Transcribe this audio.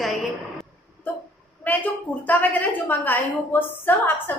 जाइए। तो मैं जो कुर्ता वगैरह जो मंगाई हूँ वो सब आप सब।